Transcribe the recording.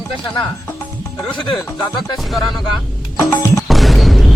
না রশিদুল, যা তো একটা শিকড় আনো গা।